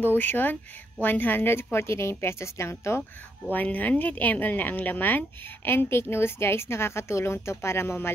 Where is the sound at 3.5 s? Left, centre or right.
Left.